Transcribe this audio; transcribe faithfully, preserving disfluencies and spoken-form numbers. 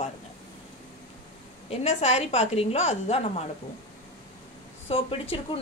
பாருங்கள், என்ன சாரீ பார்க்குறீங்களோ அதுதான் நம்ம அனுப்புவோம். ஸோ பிடிச்சிருக்கும்.